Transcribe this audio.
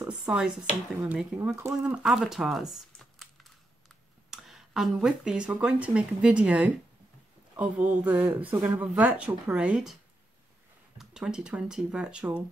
Sort of size of something we're making, and we're calling them avatars. And with these, we're going to make a video of all the, so we're going to have a virtual parade, 2020 virtual.